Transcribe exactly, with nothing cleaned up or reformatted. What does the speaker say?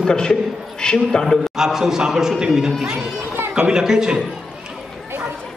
કરશે શિવ તાંડવ. આપ સૌ સાંભળશો તેવી વિનંતી છે. કવિ લખે છે.